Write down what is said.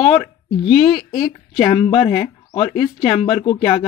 और ये एक चैम्बर है और इस चैम्बर को क्या